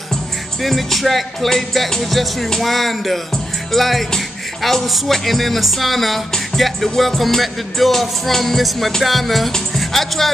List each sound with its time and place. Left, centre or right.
0.1 s music: centre